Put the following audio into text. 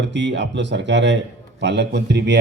वरती आपलं सरकार आहे, पालकमंत्री मी.